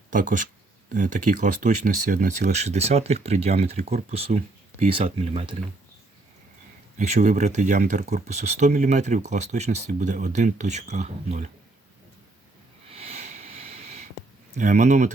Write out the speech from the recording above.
Також такий клас точності 1,6 при діаметрі корпусу 50 мм. Якщо вибрати діаметр корпусу 100 мм, клас точності буде 1.0. Манометр.